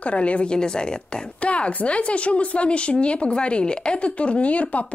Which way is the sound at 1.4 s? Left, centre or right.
Left.